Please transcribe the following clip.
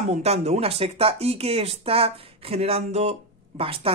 Montando una secta y que está generando bastante.